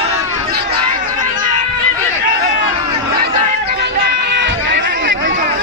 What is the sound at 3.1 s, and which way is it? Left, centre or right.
Chatter, right.